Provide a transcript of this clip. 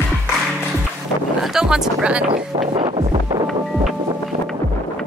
I don't want to run.